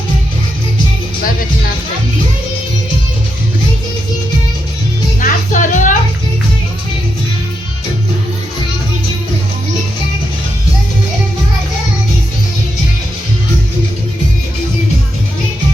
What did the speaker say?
बघ कशी नाचते. नाच स्वरूप.